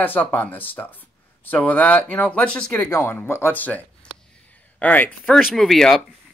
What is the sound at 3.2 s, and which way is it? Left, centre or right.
Speech, left.